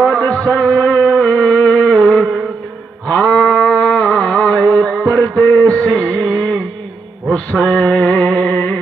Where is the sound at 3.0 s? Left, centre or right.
Centre.